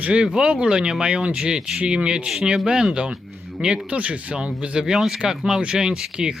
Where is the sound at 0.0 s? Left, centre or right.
Right.